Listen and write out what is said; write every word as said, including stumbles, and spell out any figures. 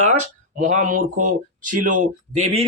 দাস মহামূর্খ ছিল। দেবীর।